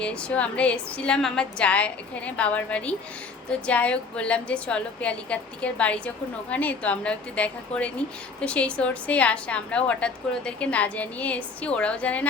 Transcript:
এসো, আমরা এসছিলাম আমার যা এখানে বাবার বাড়ি। তো যাই হোক, বললাম যে চলো পিয়ালি কার্তিকের বাড়ি যখন ওখানে, তো আমরা একটু দেখা করে নিই। তো সেই সোর্সেই আসা। আমরাও হঠাৎ করে ওদেরকে না জানিয়ে এসেছি, ওরাও জানে না।